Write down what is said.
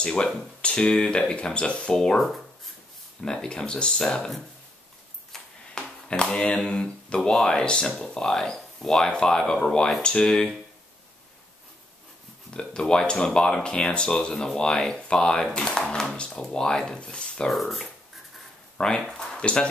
See what 2, that becomes a 4, and that becomes a 7. And then the y's simplify. Y5 over y2. The y2 on bottom cancels, and the y5 becomes a y to the third. Right? There's nothing.